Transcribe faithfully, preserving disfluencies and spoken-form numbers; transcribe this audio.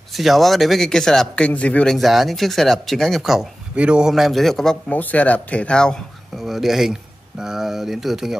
Xin chào các bác đến với kênh xe đạp, kênh review đánh giá những chiếc xe đạp chính hãng nhập khẩu. Video hôm nay em giới thiệu các bác mẫu xe đạp thể thao địa hình đến từ thương hiệu.